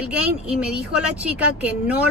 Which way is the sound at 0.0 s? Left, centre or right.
Centre.